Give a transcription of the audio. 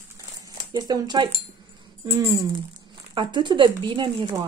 Este un ceai atât de bine miroase.